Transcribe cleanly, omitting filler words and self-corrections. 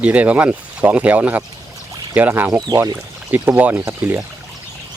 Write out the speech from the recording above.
ดีได้ประมาณ2แถวนะครับ แถวละ5-6บ่อนี่10กว่าบ่อนี่ครับที่เหลือ